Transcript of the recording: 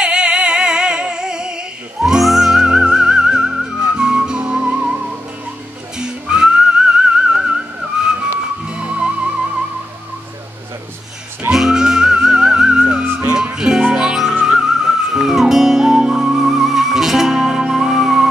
Is that a standard? Is that standard or is that just giving points?